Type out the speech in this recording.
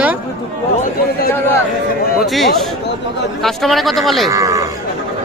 25। কাস্টমারে কত বলে?